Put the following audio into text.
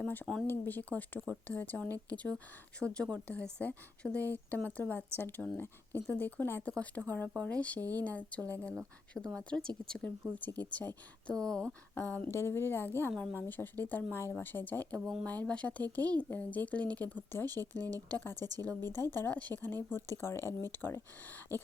মাস অনেক বেশি কষ্ট করতে হয়েছে, অনেক কিছু সহ্য করতে হয়েছে শুধু একটা মাত্র বাচ্চার জন্যে। কিন্তু দেখুন, এত কষ্ট করার পরে সেই না চলে গেল শুধুমাত্র চিকিৎসকের ভুল চিকিৎসায়। তো ডেলিভারির আগে আমার মামি শাশুড়ি তার মায়ের বাসায় যায় এবং মায়ের বাসা থেকেই যে ক্লিনিকে ভর্তি হয় সেই ক্লিনিকটা কাছে ছিল বিধায় তারা সেখানেই ভর্তি করে, অ্যাডমিট করে।